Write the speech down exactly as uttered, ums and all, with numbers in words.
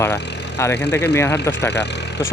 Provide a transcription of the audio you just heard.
ভাড়া, আর এখান থেকে মিয়ারহাট দশ টাকা। তো।